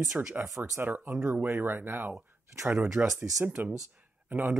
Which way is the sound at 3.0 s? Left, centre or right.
Right.